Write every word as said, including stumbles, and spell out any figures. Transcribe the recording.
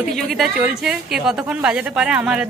প্রতিযোগিতা চলছে, কে কতক্ষণ বাজাতে পারে। আমার।